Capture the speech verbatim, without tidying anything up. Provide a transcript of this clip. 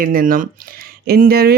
നിന്നും. ഇന്റർവ്യൂ.